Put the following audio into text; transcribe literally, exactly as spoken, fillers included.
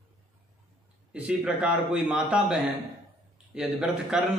इसी प्रकार कोई माता बहन यदि व्रत करना।